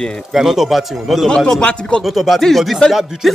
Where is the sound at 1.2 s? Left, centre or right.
Centre.